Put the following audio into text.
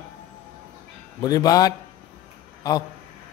บริบาต เอา